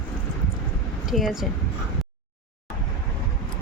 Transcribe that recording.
ঠিক আছে।